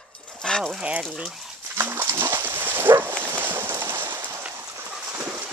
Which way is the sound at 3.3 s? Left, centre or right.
Right.